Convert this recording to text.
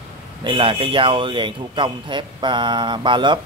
Đây là cái dao rèn thủ công thép 3 lớp.